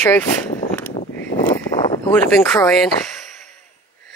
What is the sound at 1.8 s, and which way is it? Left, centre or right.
Speech, centre.